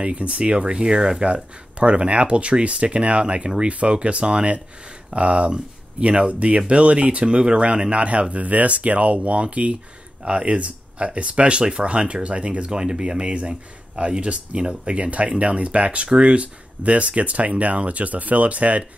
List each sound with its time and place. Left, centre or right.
0.0 s speech: right
1.2 s speech: right